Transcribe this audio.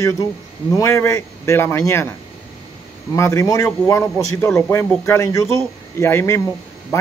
YouTube, 9 de la mañana. Matrimonio Cubano Opositor, lo pueden buscar en YouTube y ahí mismo.